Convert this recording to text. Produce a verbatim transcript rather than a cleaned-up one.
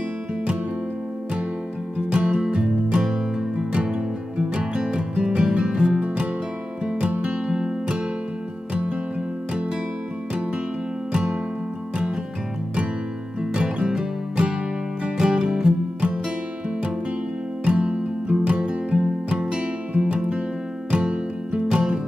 (no speech)